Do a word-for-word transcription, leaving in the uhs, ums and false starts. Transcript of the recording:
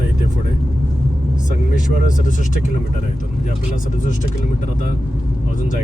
इथे पुढे संगमेश्वर सदुसष्ट किलोमीटर आहे इथून, म्हणजे आपल्याला सदुसष्ट किलोमीटर आता अजून जायचं.